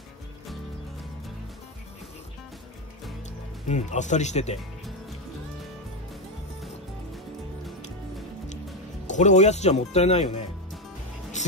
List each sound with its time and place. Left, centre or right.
3.6 s speech: left
9.0 s speech: left
11.4 s music: left